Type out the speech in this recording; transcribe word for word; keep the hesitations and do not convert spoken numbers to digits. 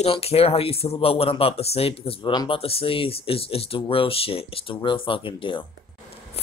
Don't care how you feel about what I'm about to say, because what I'm about to say is, is, is the real shit. It's the real fucking deal.